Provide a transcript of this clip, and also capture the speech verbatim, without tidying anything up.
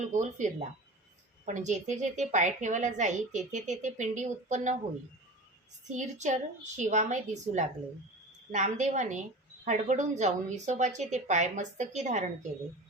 गोल फिरला. पण जेथे जेथे पाय ठेवायला जाई तेथे तेथे पिंडी उत्पन्न होई. स्थिरचर शिवामय दिसू लागले. नामदेवाने हडबडून जाऊन विसोबाचे ते पाय मस्तकी धारण केले.